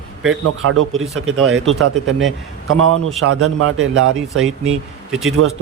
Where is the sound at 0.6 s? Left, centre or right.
Right.